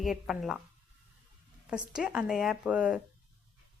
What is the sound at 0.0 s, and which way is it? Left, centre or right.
Speech, centre.